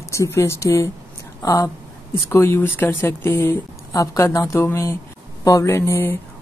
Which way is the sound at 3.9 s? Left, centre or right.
Left.